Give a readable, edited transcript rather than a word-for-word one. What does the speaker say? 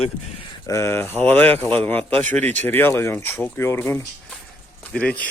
Havada yakaladım hatta, şöyle içeriye alacağım. Çok yorgun. Direkt.